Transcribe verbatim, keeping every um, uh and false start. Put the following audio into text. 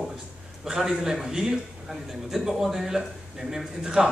We gaan niet alleen maar hier, we gaan niet alleen maar dit beoordelen, nee, we nemen het integraal.